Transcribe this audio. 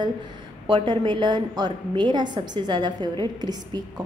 Watermelon और मेरा सबसे ज़्यादा favourite crispy corn.